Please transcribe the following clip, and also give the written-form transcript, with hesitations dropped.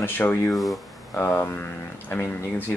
To show you, I mean, you can see.